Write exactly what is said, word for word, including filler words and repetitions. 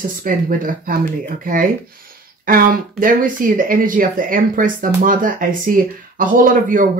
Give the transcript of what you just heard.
To spend with her family, okay? Um, then we see the energy of the Empress, the mother. I see a whole lot of your